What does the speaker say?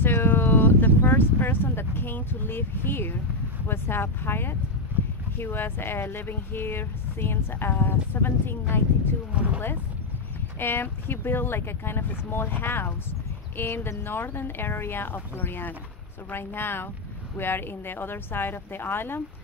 So the first person that came to live here was a pirate. He was living here since 1792, more or less. And he built like a kind of a small house in the northern area of Floreana. So right now we are in the other side of the island.